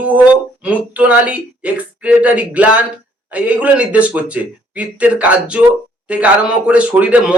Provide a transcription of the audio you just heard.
মূত্রনালী, এক্সক্রেটারি gland, এইগুলো নির্দেশ করছে। পিত্তের কার্য থেকে আরম্ভ করে শরীরে।